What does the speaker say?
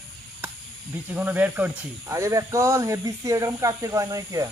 বিচিগুলো বের করছি। আরে ব্যাকল হে বিচি এরকম কাটতে কয় নয় কে?